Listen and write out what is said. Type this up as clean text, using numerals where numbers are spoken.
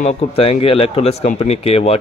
हम आपको बताएंगे इलेक्ट्रोलक्स कंपनी के।